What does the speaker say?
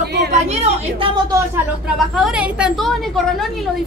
Compañeros, estamos todos ya, los trabajadores están todos en el corralón y en los